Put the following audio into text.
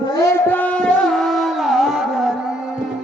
भेटायला घरी.